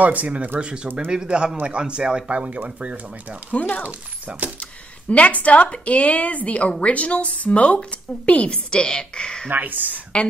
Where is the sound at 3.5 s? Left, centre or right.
Left.